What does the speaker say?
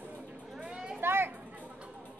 Start.